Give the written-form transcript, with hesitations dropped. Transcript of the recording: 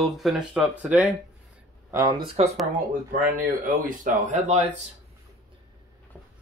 Finished up today. This customer went with brand new OE style headlights.